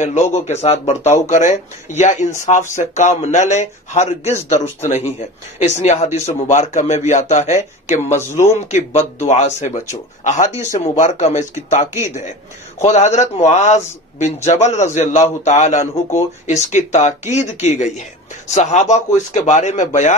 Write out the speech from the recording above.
लोगों के साथ बर्ताव करें या इंसाफ से काम न लें, हरगिज दुरुस्त नहीं है। इसलिए हदीस मुबारक में भी आता है कि मजलूम की बद्दुआ से बचो। अहादीस मुबारक में इसकी ताकीद है। खुद हजरत मुआज बिन जबल रज़ी अल्लाह तआला अन्हु को इसकी ताकीद की गई है। सहाबा को इसके बारे में बयान।